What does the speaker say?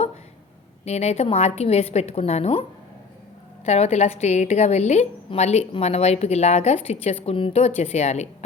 నేనైతే మార్కింగ్ వేసి పెట్టుకున్నాను. తర్వాత ఇలా స్ట్రేట్గా వెళ్ళి మళ్ళీ మన వైపుకి ఇలాగా స్టిచ్ చేసుకుంటూ వచ్చేసేయాలి.